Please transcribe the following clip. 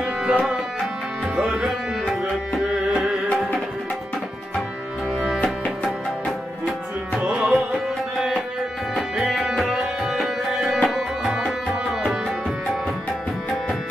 का भरम रखे। कुछ तो मेरे।